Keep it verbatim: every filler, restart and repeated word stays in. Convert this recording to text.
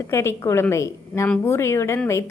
கறி குழம்பை நம் பூரியுடன் வைத்து.